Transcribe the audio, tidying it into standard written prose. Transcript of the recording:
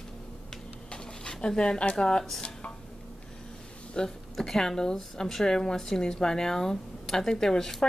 And then I got the candles. I'm sure everyone's seen these by now. I think there was